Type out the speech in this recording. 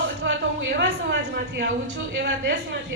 અથવા તો હું એવા સમાજમાંથી આવું છું, એવા દેશમાંથી.